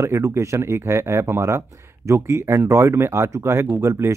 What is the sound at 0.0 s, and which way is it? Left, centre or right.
Speech, right.